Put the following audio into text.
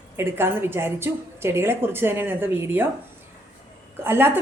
എടുക്കാമെന്ന് വിചാരിച്ചു. ചെടികളെക്കുറിച്ച് തന്നെയാണ് ഇന്നത്തെ വീഡിയോ. അല്ലാത്ത.